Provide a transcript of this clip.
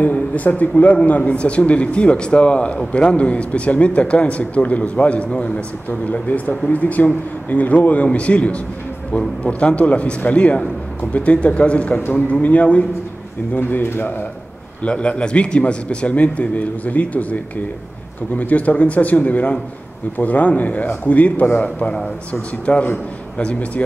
Desarticular una organización delictiva que estaba operando especialmente acá en el sector de los valles, ¿no? En el sector de esta jurisdicción, en el robo de domicilios. Por tanto, la Fiscalía competente acá es el Cantón Rumiñahui, en donde las víctimas especialmente de los delitos que cometió esta organización podrán acudir para solicitar las investigaciones.